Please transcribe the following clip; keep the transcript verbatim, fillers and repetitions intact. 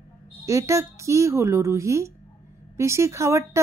এটা কি হলো রুহি? পিসি খাবারটা।